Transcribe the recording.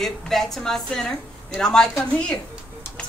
Get back to my center. Then I might come here.